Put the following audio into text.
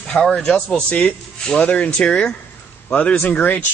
Power adjustable seat, leather interior. Leather's in great